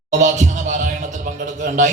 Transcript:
ഉപാഖ്യാന പാരായണത്തിൽ പങ്കെടുക്കുകയുണ്ടായി.